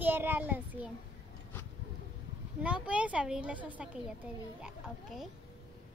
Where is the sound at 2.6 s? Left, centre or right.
Centre.